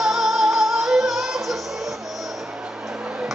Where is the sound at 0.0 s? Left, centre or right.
Centre.